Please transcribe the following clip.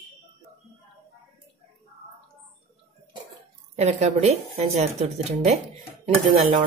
ഏലക്കാപ്പൊടി ഞാൻ ചേർത്ത് കൊടുത്തിട്ടുണ്ട്. ഇനി ഇത് നല്ലോണം